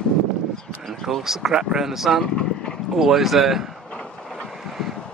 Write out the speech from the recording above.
And of course the crap round the sun, always there.